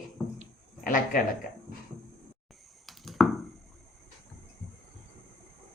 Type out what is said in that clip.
ഇളക്കെടുക്കാം.